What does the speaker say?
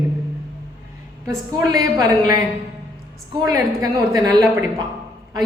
இப்போ ஸ்கூல்லையே பாருங்களேன், ஸ்கூலில் எடுத்துக்கோங்க, ஒருத்தன் நல்லா படிப்பான்.